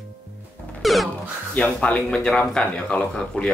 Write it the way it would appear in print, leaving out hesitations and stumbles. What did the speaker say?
Dan yang paling menyeramkan ya kalau ke kuliah.